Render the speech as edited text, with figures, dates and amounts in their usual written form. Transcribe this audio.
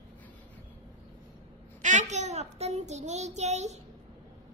Ai kêu Ngọc tin chị Nhi chi?